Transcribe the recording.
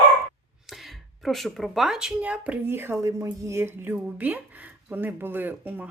Прошу пробачення, приїхали мої любі. Вони були у